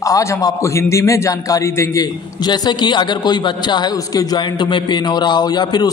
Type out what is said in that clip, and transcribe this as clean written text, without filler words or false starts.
आज हम आपको हिंदी में जानकारी देंगे। जैसे कि अगर कोई बच्चा है, उसके जॉइंट में पेन हो रहा हो या फिर।